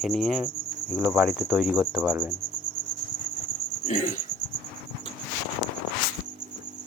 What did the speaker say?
নিয়ে এগুলো বাড়িতে তৈরি করতে পারবেন।